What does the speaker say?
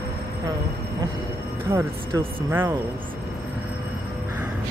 Oh, God, it still smells.